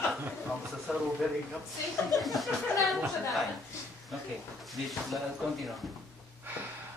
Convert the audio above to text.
Am să sar o bere în cap. Ok, deci continuăm.